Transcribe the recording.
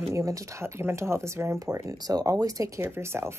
Your mental health is very important. So always take care of yourself.